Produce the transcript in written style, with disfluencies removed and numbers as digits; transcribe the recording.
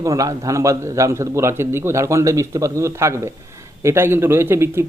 এবং ধানবাদ, জামশেদপুর, রাঁচির দিকেও ঝাড়খণ্ডে বৃষ্টিপাত কিন্তু থাকবে। এটাই কিন্তু রয়েছে বিক্ষিপ্ত।